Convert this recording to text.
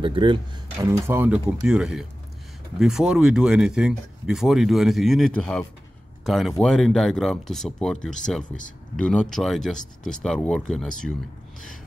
The grill, and we found a computer here. Before you do anything, you need to have kind of wiring diagram to support yourself with. Do not try just to start working assuming.